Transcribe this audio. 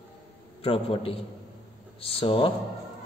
Property. So.